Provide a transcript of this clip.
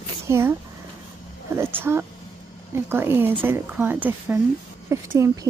Here at the top they've got ears, they look quite different. 15p.